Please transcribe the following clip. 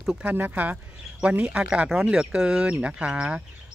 ทุกท่านนะคะ วันนี้อากาศร้อนเหลือเกินนะคะ